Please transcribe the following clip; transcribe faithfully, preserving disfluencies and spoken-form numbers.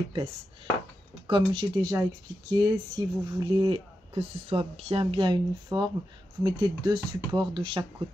Épaisse. Comme j'ai déjà expliqué, si vous voulez que ce soit bien bien uniforme, vous mettez deux supports de chaque côté.